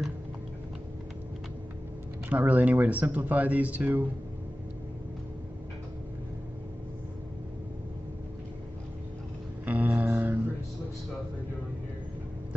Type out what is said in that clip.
There's not really any way to simplify these two. And pretty slick stuff they're doing here.